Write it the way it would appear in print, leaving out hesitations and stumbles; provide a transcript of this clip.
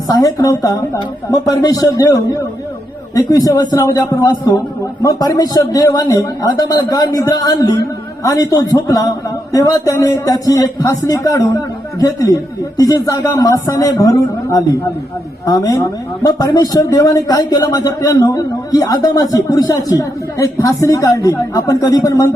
सहाय्यक नव्हता. मग परमेश्वर देव, 21व्या वचनामध्ये आपण वाचतो, मग परमेश्वर देवाने आदामाला गाढ निद्रा आणली आणि तो झोपला. तेव्हा त्याने त्याची एक फासली काढून घेतली, तिची जागा मांसाने भरून आली. आमेन. मग परमेश्वर देवाने काय केलं माझ्या प्रियांनो, की आदामाची, पुरुषाची एक फासली काढली. आपण कधी पण म्हणतो.